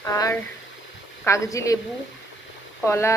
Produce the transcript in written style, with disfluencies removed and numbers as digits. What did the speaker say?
আর কাগজি লেবু, কলা।